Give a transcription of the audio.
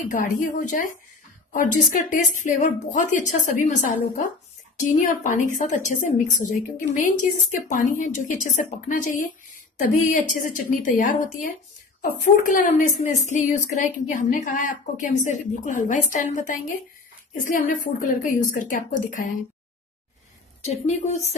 गाढ़ी हो जाए और जिसका टेस्ट फ्लेवर बहुत ही अच्छा सभी मसालों का चीनी और पानी के साथ अच्छे से मिक्स हो जाए, क्योंकि मेन चीज इसके पानी है जो कि अच्छे से पकना चाहिए, तभी ये अच्छे से चटनी तैयार होती है। और फूड कलर हमने इसमें इसलिए यूज करा है क्योंकि हमने कहा है आपको कि हम इसे बिल्कुल हलवाई स्टाइल में बताएंगे, इसलिए हमने फूड कलर का यूज करके आपको दिखाया है। चटनी को।